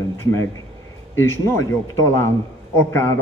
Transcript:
Meg, és nagyobb talán akár.